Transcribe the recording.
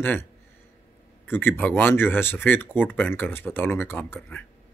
हैं, क्योंकि भगवान जो है सफ़ेद कोट पहनकर अस्पतालों में काम कर रहे हैं।